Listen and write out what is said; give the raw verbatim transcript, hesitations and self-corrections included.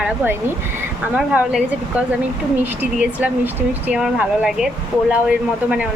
খারাপ হয়নি, আমার ভালো লেগেছে, because আমি একটু মিষ্টি দিয়েছিলাম, মিষ্টি মিষ্টি আমার ভালো লাগে পোলাওয়ের মতো মানে।